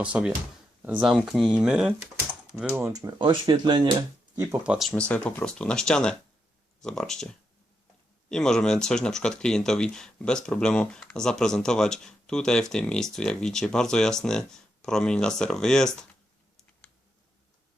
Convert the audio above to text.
Sobie zamknijmy, wyłączmy oświetlenie i popatrzmy sobie po prostu na ścianę. Zobaczcie. I możemy coś na przykład klientowi bez problemu zaprezentować. Tutaj w tym miejscu, jak widzicie, bardzo jasny promień laserowy jest.